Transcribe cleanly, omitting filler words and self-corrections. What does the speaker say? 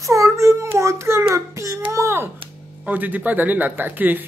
Faut lui montrer le piment. On ne te dit pas d'aller l'attaquer.